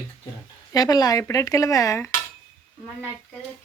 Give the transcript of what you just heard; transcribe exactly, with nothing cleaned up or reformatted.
ఏ పిల్ల, ఎప్పుడు ఎట్టుకెళ్ళవా? మొన్న అటుకెళ్ళి.